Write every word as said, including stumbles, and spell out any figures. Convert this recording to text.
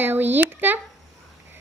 Улитка.